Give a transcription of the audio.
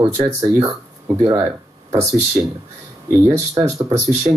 Получается, их убираю просвещению. И я считаю, что просвещение